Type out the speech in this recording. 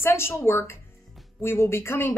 Essential work. We will be coming